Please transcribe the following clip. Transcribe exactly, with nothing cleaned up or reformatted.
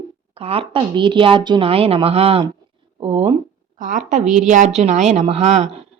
కార్తవీర్యార్జునాయ నమః. ఓం కార్తవీర్యార్జునాయ నమః.